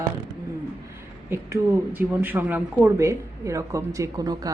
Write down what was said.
একটু জীবন সংগ্রাম করবে এরকম যে কোনো কাজ।